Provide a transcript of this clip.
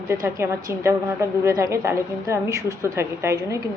থাকি, আমার চিন্তা ভাবনাটা দূরে থাকে, তাহলে কিন্তু আমি সুস্থ থাকি। তাই জন্যই কিন্তু।